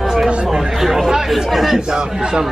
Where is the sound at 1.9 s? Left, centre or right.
Centre.